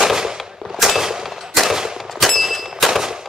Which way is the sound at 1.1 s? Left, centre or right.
Centre.